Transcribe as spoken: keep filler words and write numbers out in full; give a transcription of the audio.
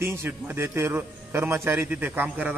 तीन शिफ्टमध्ये ते कर्मचारी तिथे काम करत.